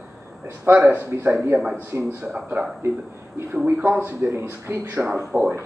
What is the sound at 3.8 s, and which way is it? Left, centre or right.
Speech, right.